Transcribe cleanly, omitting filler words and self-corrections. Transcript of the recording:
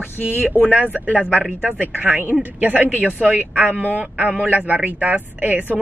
Cogí las barritas de Kind. Ya saben que yo amo, amo las barritas. Son